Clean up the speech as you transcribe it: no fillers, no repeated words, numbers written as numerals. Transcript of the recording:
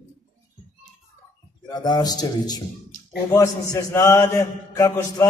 Gradaščeviću. U Bosni se znade kako stvar.